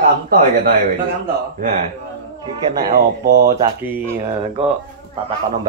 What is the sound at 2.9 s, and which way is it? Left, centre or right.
Speech, right.